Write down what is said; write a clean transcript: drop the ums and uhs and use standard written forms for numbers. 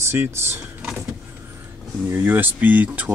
Seats and your USB 12.